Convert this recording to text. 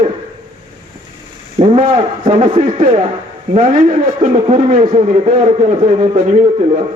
ನಿಮ್ಮ ಸಮಸ್ಯೆ ಇಷ್ಟೇ. ನನಗೆ ಗೊತ್ತುಂಟು ಕುರಿ ಮೇಯಿಸುವವನಿಗೆ ದೇವರ ಕೆಲಸ ಏನು ಅಂತ ನಿಮಗೆ ಗೊತ್ತಿಲ್ವಾ?